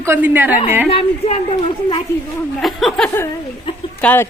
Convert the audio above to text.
తిన్నారనే. కాదు.